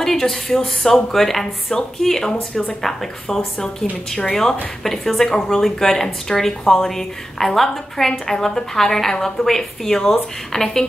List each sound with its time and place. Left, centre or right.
0.0 s speech: centre